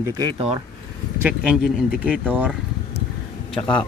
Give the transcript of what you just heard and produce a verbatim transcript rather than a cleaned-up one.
Indicator, check engine indicator, tsaka.